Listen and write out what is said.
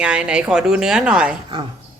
ไงไหนขอดูเนื้อหน่อย อ้าว